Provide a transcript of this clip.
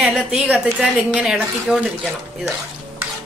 അല്ല, തീ കത്തിച്ചാൽ ഇങ്ങനെ ഇളക്കിക്കൊണ്ടിരിക്കണം ഇത്.